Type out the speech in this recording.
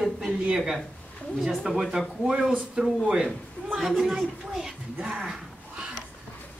Это лего. Мы сейчас с тобой такое устроим. Мамин iPad. Да.